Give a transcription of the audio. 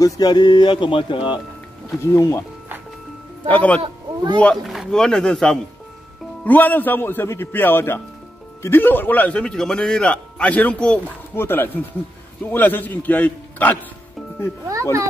Gaskiya dai ya kamata ki ji yunwa. Ya kamata ruwa wannan zan samu. Ruwa zan samu in sai miki fiya wata. Ki dinga walwala in sai miki kamar ₦20 ko 30. Sun kula sai cikin ki yayi kat.